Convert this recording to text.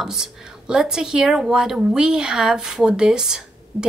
Let's hear what we have for this.